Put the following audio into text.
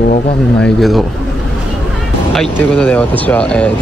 わかんないけど。はい、ということで私は、